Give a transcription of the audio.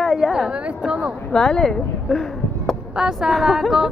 Ya. Te lo bebes todo. Vale. Pasa la copa.